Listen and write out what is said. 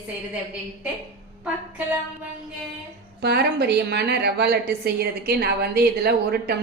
செய்கிறது அப்படின்ட்டு பார்க்கலாம் வாங்க. பாரம்பரியமான ரவா லட்டு செய்கிறதுக்கு நான் வந்து இதில் ஒரு டம்ளர்.